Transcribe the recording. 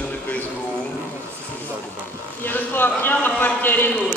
Члени КСБУ. Ярослава П'яла, партія регіонів.